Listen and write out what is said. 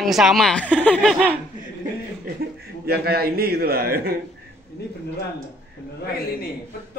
Yang sama. Yang kayak ini gitu lah. Ini beneran loh, beneran. Real ini, betul.